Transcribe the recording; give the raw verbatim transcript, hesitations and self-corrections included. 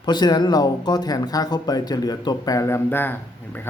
เพราะฉะนั้นเราก็แทนค่าเข้าไปจะเหลือตัวแปร lambda เห็นไหมครับ